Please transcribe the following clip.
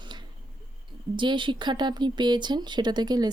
যে শিক্ষাটা আপনি পেয়েছেন সেটা থেকে।